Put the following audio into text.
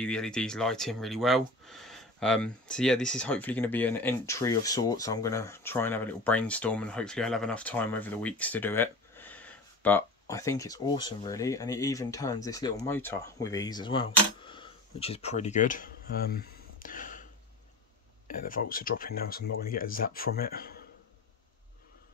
The LEDs lighting really well. So yeah, this is hopefully going to be an entry of sorts. I'm going to try and have a little brainstorm, and hopefully I'll have enough time over the weeks to do it. But I think it's awesome really, and it even turns this little motor with ease as well, which is pretty good. Yeah, the volts are dropping now, so I'm not going to get a zap from it.